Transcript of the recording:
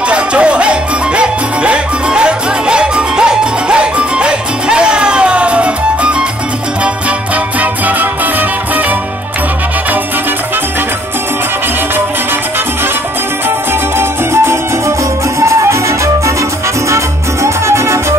Muchacho, hey, hey, hey, hey, hey, hey, hey, hey, hey.